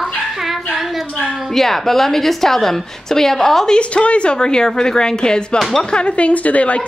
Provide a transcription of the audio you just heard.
Have on the ball. Yeah, but let me just tell them. So we have all these toys over here for the grandkids, but what kind of things do they like